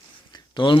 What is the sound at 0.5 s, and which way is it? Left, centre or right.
Speech, left.